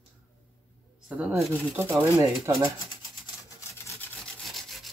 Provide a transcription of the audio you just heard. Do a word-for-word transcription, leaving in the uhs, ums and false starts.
Ça donne un résultat quand même étonnant.